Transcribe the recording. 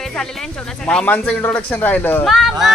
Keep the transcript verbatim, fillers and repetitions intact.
वेळ झालेला आहे आणि जेवणाचा. मामांचं इंट्रोडक्शन राहिलं. मामा.